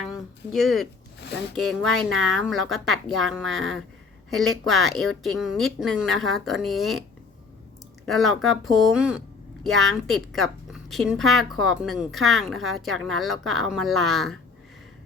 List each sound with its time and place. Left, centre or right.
0.1 s a sound: centre
1.5 s speech: centre
2.0 s speech: right
2.5 s speech: centre
4.3 s speech: centre
8.1 s a woman's voice: centre